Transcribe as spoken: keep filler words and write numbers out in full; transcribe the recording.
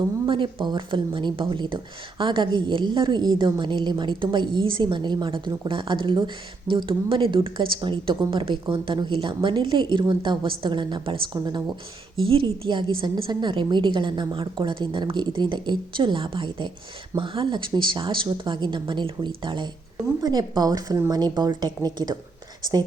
ತುಂಬಾ ಪವರ್ಫುಲ್ ಮನಿ ಬೌಲ್ ಇದು. ಹಾಗಾಗಿ ಎಲ್ಲರೂ ಇದು ಮನೆಯಲ್ಲಿ ಮಾಡಿ, ತುಂಬ ಈಸಿ ಮನೇಲಿ ಮಾಡೋದನ್ನು ಕೂಡ. ಅದರಲ್ಲೂ ನೀವು ತುಂಬಾ ದುಡ್ಡು ಖರ್ಚು ಮಾಡಿ ತೊಗೊಂಬರ್ಬೇಕು ಅಂತಲೂ ಇಲ್ಲ. ಮನೆಯಲ್ಲೇ ಇರುವಂಥ ವಸ್ತುಗಳನ್ನು ಬಳಸ್ಕೊಂಡು ನಾವು ಈ ರೀತಿಯಾಗಿ ಸಣ್ಣ ಸಣ್ಣ ರೆಮಿಡಿಗಳನ್ನು ಮಾಡ್ಕೊಳ್ಳೋದ್ರಿಂದ ನಮಗೆ ಇದರಿಂದ ಹೆಚ್ಚು ಲಾಭ ಇದೆ. ಮಹಾಲಕ್ಷ್ಮಿ ಶಾಶ್ವತವಾಗಿ ನಮ್ಮ ಮನೇಲಿ ಉಳಿತಾಳೆ. ತುಂಬಾ ಪವರ್ಫುಲ್ ಮನಿ ಬೌಲ್ ಟೆಕ್ನಿಕ್ ಇದು ಸ್ನೇಹಿತರೆ.